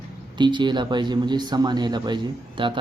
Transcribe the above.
तीच यायला पाहिजे, म्हणजे समान यायला पाहिजे. तर आता.